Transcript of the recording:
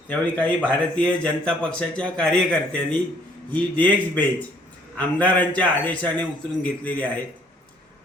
त्यावेळी काही भारतीय जनता पक्षाच्या कार्यकर्त्यांनी ही डेस्क बेंच आमदारांच्या आदेशाने उचलून घेतलेली आहे.